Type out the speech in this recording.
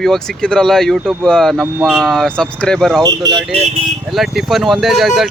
ಇವಾಗ ಸಿಕ್ಕಿದ್ರಲ್ಲ ಯೂಟ್ಯೂಬ್ ನಮ್ಮ ಸಬ್ಸ್ಕ್ರೈಬರ್, ಅವ್ರದ್ದು ಗಾಡಿ. ಎಲ್ಲ ಟಿಫನ್ ಒಂದೇ ಜಾಗದಲ್ಲಿ.